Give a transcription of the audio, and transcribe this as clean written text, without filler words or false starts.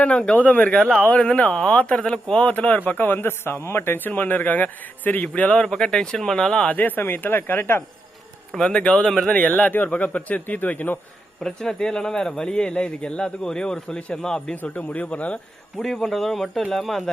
நான் கௌதம் இருக்கார்ல, அவர் வந்து ஆத்திரத்துல கோவத்துல ஒரு பக்கம் வந்து செம்ம டென்ஷன் பண்ணிருக்காங்க. சரி, இப்படியெல்லாம் ஒரு பக்கம் டென்ஷன் பண்ணாலும் அதே சமயத்துல கரெக்டா வந்து கௌதம் இருந்து எல்லாத்தையும் ஒரு பக்கம் பிரச்சனை தீர்த்து வைக்கணும், பிரச்சனை தீரலைன்னா வேற வழியே இல்லை, இதுக்கு எல்லாத்துக்கும் ஒரே ஒரு சொல்யூஷன் தான் அப்படின்னு சொல்லிட்டு முடிவு பண்றாங்க. முடிவு பண்றதோட மட்டும் இல்லாம அந்த